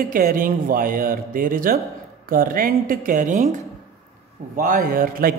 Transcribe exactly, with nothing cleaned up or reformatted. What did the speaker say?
Carrying wire. There is a current carrying wire like.